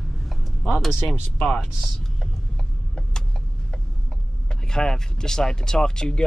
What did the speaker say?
A lot of the same spots. I kind of decided to talk to you